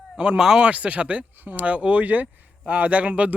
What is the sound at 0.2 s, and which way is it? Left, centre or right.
Speech, centre.